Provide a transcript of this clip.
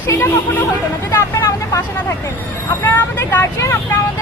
সেটা কখনো হতো না যদি আপনারা আমাদের পাশে না থাকতেন। আপনারা আমাদের গার্জিয়ান, আপনারা আমাদের।